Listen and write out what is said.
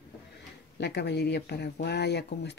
La caballería paraguaya, cómo está.